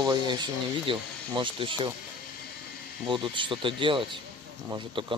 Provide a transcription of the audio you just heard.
Я еще не видел. Может, еще будут что-то делать. Может, только.